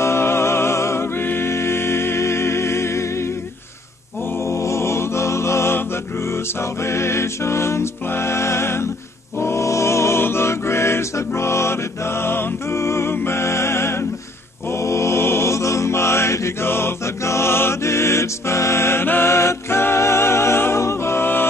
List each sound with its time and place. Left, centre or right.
0.0 s music: left
1.2 s music: left
4.5 s music: left
14.7 s mantra: left
20.8 s music: left